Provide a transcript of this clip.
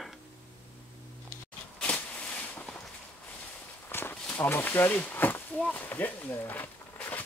Almost ready? Yep. Getting there.